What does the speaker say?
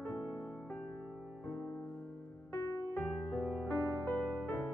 (no speech)